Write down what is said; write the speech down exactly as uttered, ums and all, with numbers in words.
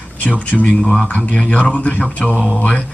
지역 주민과 관계한 여러분들의 협조에.